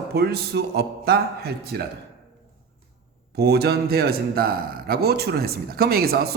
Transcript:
볼 수 없다 할지라도 보존되어진다라고 추론했습니다. 그럼 여기서.